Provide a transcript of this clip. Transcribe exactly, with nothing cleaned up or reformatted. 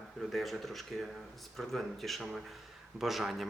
людей вже трошки з продвинутішими бажаннями.